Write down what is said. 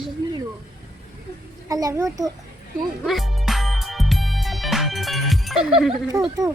I love you too. Too too.